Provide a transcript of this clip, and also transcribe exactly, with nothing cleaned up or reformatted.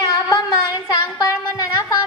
Apa man, sang parman na.